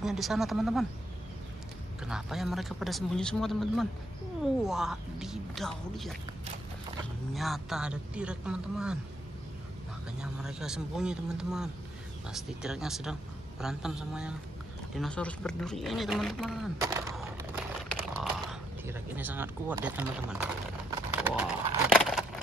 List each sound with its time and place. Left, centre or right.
0.0 s a man's voice: centre
2.0 s a man's voice: centre
7.3 s a man's voice: centre
10.2 s a man's voice: centre
21.2 s a sound: centre